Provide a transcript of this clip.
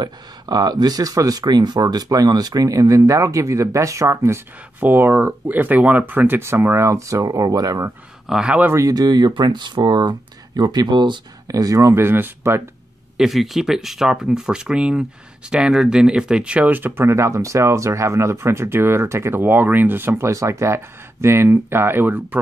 This is for the screen, for displaying on the screen, and then that'll give you the best sharpness for if they want to print it somewhere else or whatever. However you do your prints for your peoples is your own business, but if you keep it sharpened for screen standard, then if they chose to print it out themselves or have another printer do it or take it to Walgreens or someplace like that, then it would